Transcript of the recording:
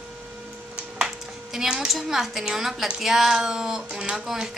Tenía muchos más, tenía uno plateado, uno con